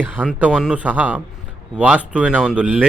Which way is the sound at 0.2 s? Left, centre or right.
Centre.